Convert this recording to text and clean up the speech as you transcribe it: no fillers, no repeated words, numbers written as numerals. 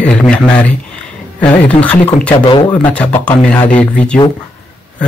المعماري. إذن خليكم تتابعوا ما تبقى من هذه الفيديو.